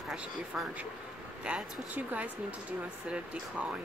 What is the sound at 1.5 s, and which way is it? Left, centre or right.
Speech, centre.